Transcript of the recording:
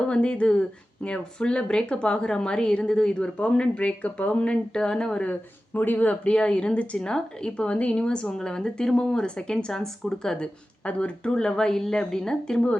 வந்து இது ஃபுல்லாக பிரேக்கப் ஆகுற மாதிரி இருந்தது, இது ஒரு பெர்மனன்ட் பிரேக்கப், பெர்மனண்ட்டான ஒரு முடிவு அப்படியா இருந்துச்சுன்னா, இப்போ வந்து யூனிவர்ஸ் உங்களை வந்து திரும்பவும் ஒரு செகண்ட் சான்ஸ் கொடுக்காது. அது ஒரு ட்ரூ லவ்வாக இல்லை அப்படின்னா திரும்ப ஒரு